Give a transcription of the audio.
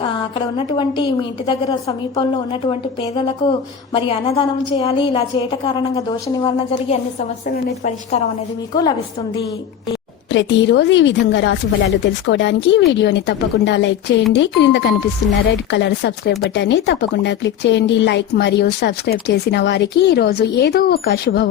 అక్కడ ఉన్నటువంటి మీ ఇంటి దగ్గర సమీపంలో ఉన్నటువంటి పేదలకు మరి అన్నదానం చేయాలి. ఇలా చేయట కారణంగా దోష నివారణ జరిగి అన్ని సమస్యల నుండి పరిష్కారం అనేది మీకు లభిస్తుంది. ప్రతిరోజు ఈ విధంగా రాశి ఫలాలు తెలుసుకోవడానికి వీడియోని తప్పకుండా లైక్ చేయండి. క్రింద కనిపిస్తున్న red colour subscribe button ని తప్పకుండా క్లిక్ చేయండి. లైక్ మరియు సబ్స్క్రైబ్ చేసిన వారికి ఈ రోజు ఏదో ఒక శుభ.